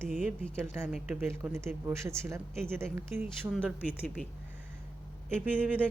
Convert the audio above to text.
দিয়ে বিকেল টাইম একটু বেলকনিতে বসেছিলাম। এই যে দেখেন কি সুন্দর পৃথিবী, এই পৃথিবী।